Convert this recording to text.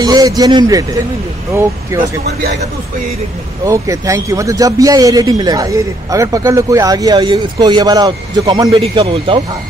ये genuine rate है। Genuine rate. Okay okay. Customer भी आएगा तो उसको यही रेट मिलेगा। Okay thank you. मतलब जब भी आए ये रेट ही मिलेगा। हाँ, ये रेट। अगर पकड़ लो कोई आ गया, ये उसको ये वाला जो कॉमन बेडी का बोलता हूँ, हाँ।